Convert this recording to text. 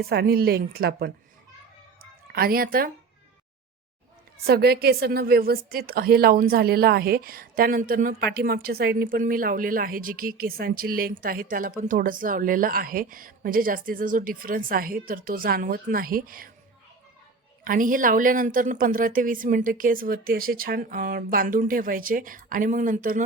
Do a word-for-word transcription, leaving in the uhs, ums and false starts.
आणि लेंथला पण. आणि आता सगळ्या केसांना व्यवस्थित हे लावून झालेलं आहे. त्यानंतरनं पाठीमागच्या साईडनी पण मी लावलेलं आहे, जी की केसांची लेंथ आहे त्याला पण थोडंसं लावलेलं आहे, म्हणजे जास्तीचा जो डिफरन्स आहे तर तो जाणवत नाही. आणि हे लावल्यानंतर पंधरा ते वीस मिनटं केसवरती असे छान बांधून ठेवायचे आणि मग नंतर.